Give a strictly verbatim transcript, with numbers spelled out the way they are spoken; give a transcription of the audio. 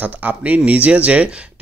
অর্থাৎ আপনি নিজে যে।